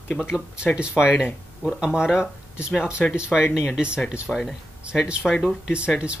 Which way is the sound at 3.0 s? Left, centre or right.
Centre.